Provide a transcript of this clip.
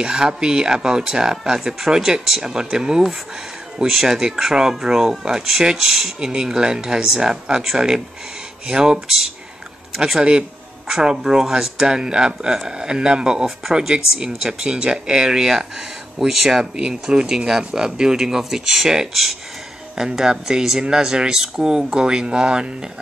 Happy about the project, about the move, which the Crowborough Church in England has actually helped. Actually, Crowborough has done a number of projects in Chapsinja area, which are including a building of the church, and there is a nursery school going on.